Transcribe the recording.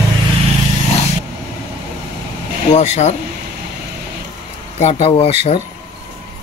Washer, কাটা washer.